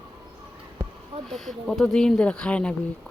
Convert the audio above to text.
কতদিন ধরে খায় না।